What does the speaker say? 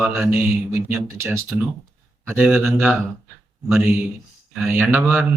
విజ్ఞప్తి చేస్తున్నాం. అదేవిధంగా మరి ఎండబారిన.